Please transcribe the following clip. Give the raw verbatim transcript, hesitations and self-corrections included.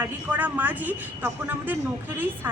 করা মাজি, তখন আমাদের নখের এই।